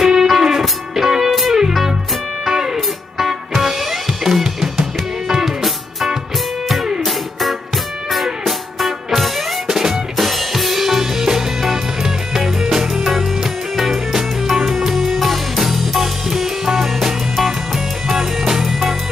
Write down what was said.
(no speech)